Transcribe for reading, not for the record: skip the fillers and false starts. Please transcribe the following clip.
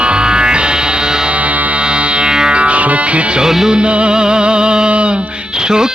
সখী চলো না।